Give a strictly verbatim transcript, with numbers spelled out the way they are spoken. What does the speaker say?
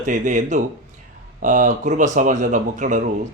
ಇದೆ ಎಂದು ಆ, ಕುರುಬ ಸಮಾಜದ ಮುಖಂಡರು.